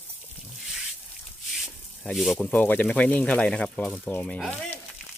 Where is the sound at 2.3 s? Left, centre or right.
Left.